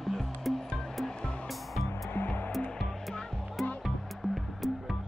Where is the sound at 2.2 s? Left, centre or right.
Left.